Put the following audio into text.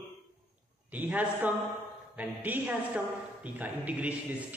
T has come. When T has come, T ka integration is.